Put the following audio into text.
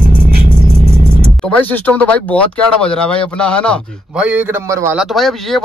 तो भाई सिस्टम तो भाई बहुत क्या बज रहा है भाई अपना, है ना भाई, एक नंबर वाला। तो भाई अब ये।